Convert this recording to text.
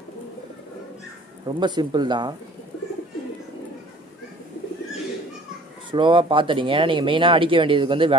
ரொம்ப சிம்பிள் தான். ஸ்லோவாக பார்த்து அடிங்க. ஏன்னா நீங்கள் மெயினாக அடிக்க வேண்டியதுக்கு வந்து